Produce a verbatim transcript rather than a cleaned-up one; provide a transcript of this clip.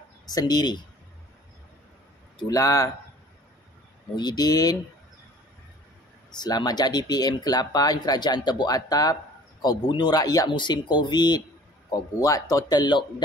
Sendiri. Itulah Muhyiddin, selama jadi P M ke lapan Kerajaan Tebuk Atap, kau bunuh rakyat musim COVID, kau buat total lockdown.